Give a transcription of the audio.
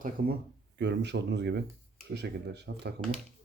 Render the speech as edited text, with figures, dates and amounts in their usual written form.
Takımı görmüş olduğunuz gibi şu şekilde şaft takımı.